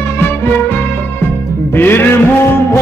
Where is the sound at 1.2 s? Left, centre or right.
Left.